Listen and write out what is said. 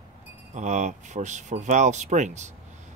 for valve springs.